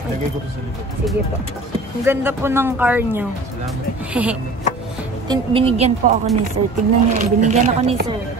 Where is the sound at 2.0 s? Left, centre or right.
Centre.